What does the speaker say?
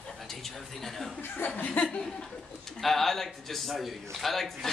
I'll teach you everything I know. I like to just. Not you. I like to just.